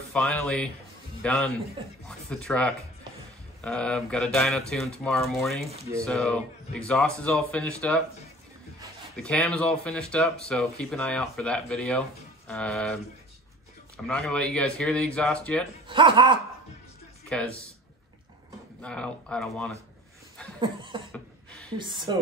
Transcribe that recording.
Finally done with the truck. Got a dyno tune tomorrow morning. Yeah. So the exhaust is all finished up. The cam is all finished up, so keep an eye out for that video. I'm not gonna let you guys hear the exhaust yet. Because I don't wanna. You're so